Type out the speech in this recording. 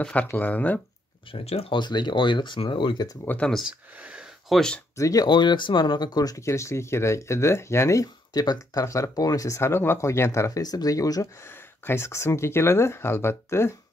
Farqlarini. Shuning uchun hozir sizlarga oila qismini o'rgatib o'tamiz. Xo'sh, bizga oila qismi mana bunaqa ko'rinishga kelishligi kerak edi. Ya'ni tepa taraflari полностью sariq va qolgan tarafi esa bizga уже qaysi qismga keladi? Albatta.